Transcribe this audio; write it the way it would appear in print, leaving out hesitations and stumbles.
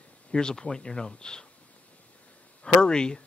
Here's a point in your notes. Hurry.